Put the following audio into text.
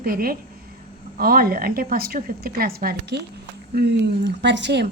Period all అంటే first to fifth class వారికి పరిచయం.